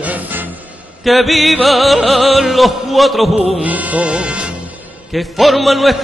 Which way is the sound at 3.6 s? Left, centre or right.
Right.